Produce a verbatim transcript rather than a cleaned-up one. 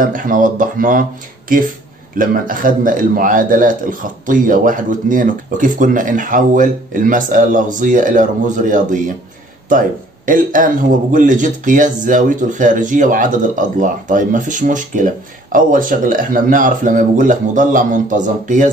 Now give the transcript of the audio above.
إحنا وضحناه كيف لما أخذنا المعادلات الخطية واحد واثنين وكيف كنا نحول المسألة اللفظية إلى رموز رياضية. طيب الآن هو بيقول لي جد قياس زاويته الخارجية وعدد الأضلاع. طيب ما فيش مشكلة. أول شغلة إحنا بنعرف لما بيقول لك مضلع منتظم قياس.